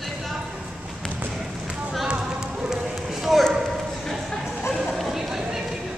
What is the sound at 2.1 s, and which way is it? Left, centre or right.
Run, centre.